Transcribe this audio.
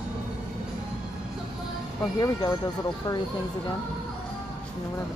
Oh, here we go with those little furry things again. You know, whatever.